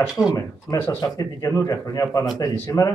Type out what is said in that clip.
Εργαστούμε μέσα σε αυτή την καινούρια χρονιά που ανατέλει σήμερα.